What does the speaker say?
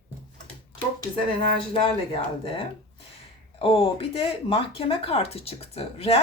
Çok güzel enerjilerle geldi. O bir de mahkeme kartı çıktı.